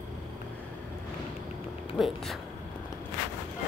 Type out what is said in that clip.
Wait.